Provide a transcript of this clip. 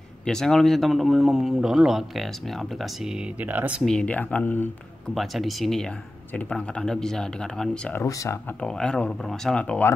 Biasanya kalau misalnya teman-teman mendownload kayak sebenarnya aplikasi tidak resmi, dia akan kebaca di sini ya. Jadi perangkat Anda bisa dikatakan bisa rusak atau error, bermasalah atau.